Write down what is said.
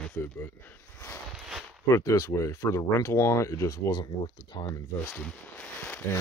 With it, but put it this way, for the rental on it, it just wasn't worth the time invested.